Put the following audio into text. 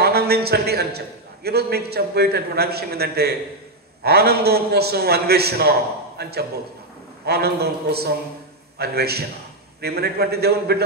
ఆనందించండి అని చెప్తున్నాను. ఈరోజు మీకు చెప్పబోయేటటువంటి అంశం ఏంటంటే ఆనందం కోసం అన్వేషణ అని చెప్పబోతున్నాను. ఆనందం కోసం అన్వేషణ. ప్రియమైనటువంటి దేవుని బిడ్డ.